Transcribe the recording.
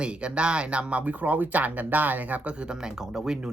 หนิกันได้นำมาวิเคราะห์วิจารณ์กันได้นะครับ ก็คือตำแหน่งของดาร์วินนู